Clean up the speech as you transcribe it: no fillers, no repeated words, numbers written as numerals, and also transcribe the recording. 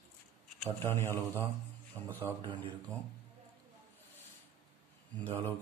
பட்டாணி அளவு தான் நம்ம சாப்பிட வேண்டியிருக்கும். இந்த அளவுக்கு.